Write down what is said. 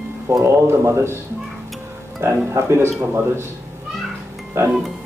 For all the mothers and happiness for mothers. And